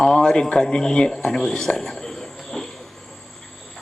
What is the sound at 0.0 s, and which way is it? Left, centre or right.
Speech, centre.